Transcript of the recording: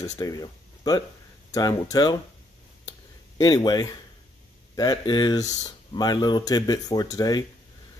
Stadium. But time will tell. Anyway, that is my little tidbit for today.